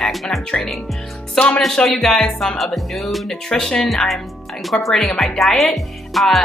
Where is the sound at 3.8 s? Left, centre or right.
Centre.